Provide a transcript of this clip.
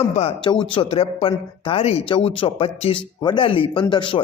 આંબા 1453, ધારી 1425, Vadali 1500.